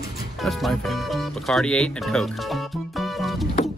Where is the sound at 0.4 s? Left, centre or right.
Centre.